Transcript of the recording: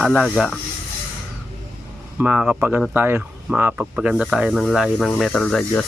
Alaga, makakapag ano tayo, makapagpaganda tayo ng lahi ng metal red.